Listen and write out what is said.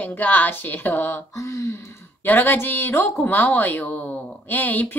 God이에요. 여러 가지로 고마워요. 예, 이.